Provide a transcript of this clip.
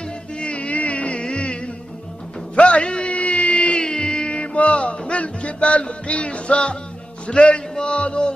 Değil. Fehima mülk Belkis'a Süleyman.